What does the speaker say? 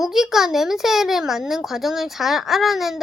모기가 냄새를 맡는 과정을 잘 알아낸다.